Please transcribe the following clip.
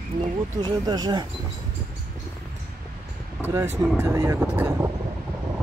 Ну вот уже даже красненькая ягодка.